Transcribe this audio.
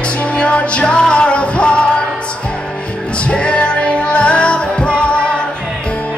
In your jar of hearts, tearing love apart.